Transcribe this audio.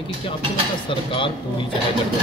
कि क्या आपको लगता है सरकार पूरी चाहे?